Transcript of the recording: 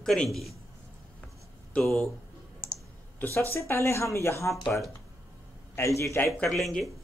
करेंगे। तो सबसे पहले हम यहाँ पर LG type कर लेंगे।